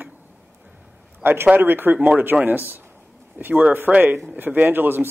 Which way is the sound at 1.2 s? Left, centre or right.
Right.